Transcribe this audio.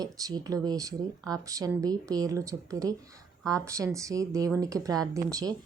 చీట్లు వేసిరి. Option B, పేర్లు చెప్పిరి. Option C, దేవునికి ప్రార్థించి.